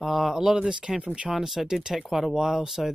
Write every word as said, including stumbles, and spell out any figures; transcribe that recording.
Uh, a lot of this came from China, so it did take quite a while. So.